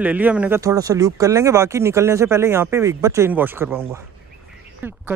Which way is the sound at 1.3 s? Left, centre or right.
Right.